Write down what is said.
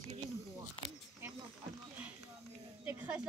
Der Kreis.